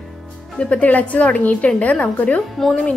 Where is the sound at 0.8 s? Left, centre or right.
Left.